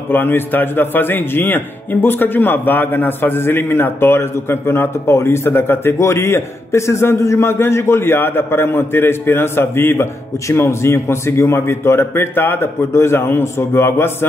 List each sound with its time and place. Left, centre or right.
0.1 s a man's voice: left